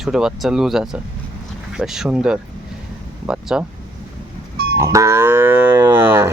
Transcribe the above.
ছোট বাচ্চা, লুজ আছে, বেশ সুন্দর বাচ্চা।